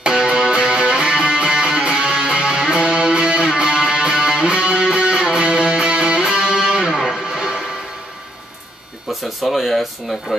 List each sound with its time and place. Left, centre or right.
0.3 s music: centre
6.9 s music: centre
7.2 s music: right
9.1 s speech: centre